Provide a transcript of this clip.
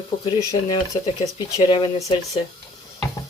Покришене оце таке з підчеревине сальце.